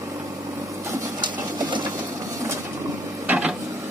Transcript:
(no speech)